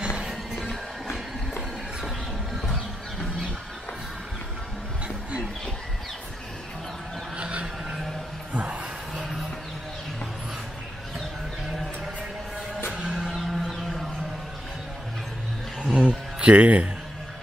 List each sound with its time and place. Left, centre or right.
0.3 s music: centre
7.3 s a sound: right
9.1 s music: centre
12.9 s music: centre
13.5 s music: centre
15.8 s a sound: centre